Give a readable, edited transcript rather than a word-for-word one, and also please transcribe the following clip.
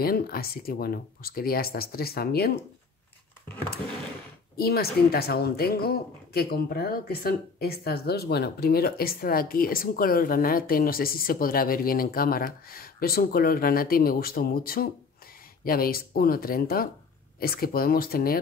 Bien, así que bueno, pues quería estas tres también. Y más tintas aún tengo que he comprado, que son estas dos. Bueno, primero esta de aquí, es un color granate, no sé si se podrá ver bien en cámara, pero es un color granate y me gustó mucho. Ya veis, 1,30. Es que podemos tener.